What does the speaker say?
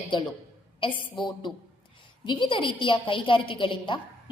ಗಳು SO2 ವಿವಿಧ ರೀತಿಯ ಕೈಗಾರಿಕೆಗಳಿಂದ.